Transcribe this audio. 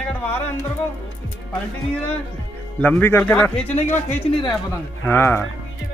कटवा रहा है अंदर को, पलटी नहीं रहा है। लंबी करके खींचने के बाद खींच नहीं रहा है पतंग। हाँ।